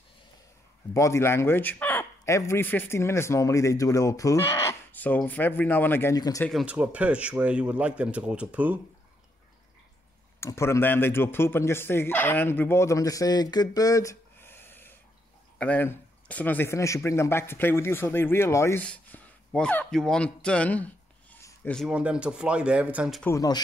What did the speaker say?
Body language. Every 15 minutes normally they do a little poo. So if every now and again you can take them to a perch where you would like them to go to poo. And put them there and they do a poop and just say, and reward them and just say, good bird. And then as soon as they finish, you bring them back to play with you so they realize what you want done is you want them to fly there every time to poo. Now,